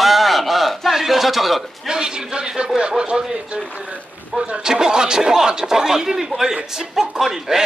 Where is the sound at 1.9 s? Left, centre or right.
Centre.